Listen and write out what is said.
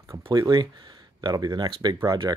completely. That'll be the next big project.